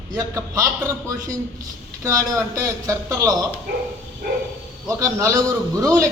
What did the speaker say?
ఈ యొక్క పాత్రను పోషించాడు అంటే చరిత్రలో ఒక నలుగురు గురువులు.